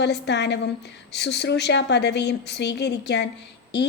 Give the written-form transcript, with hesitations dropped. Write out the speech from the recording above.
സ്ഥാനവും ശുശ്രൂഷാ പദവിയും സ്വീകരിക്കാൻ ഈ